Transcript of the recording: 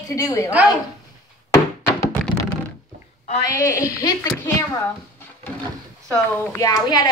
To do it. Go. Like, I hit the camera. So yeah, we had to.